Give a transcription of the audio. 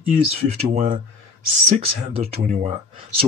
is 51,621. So